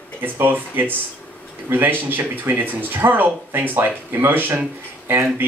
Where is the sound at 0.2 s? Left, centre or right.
Right.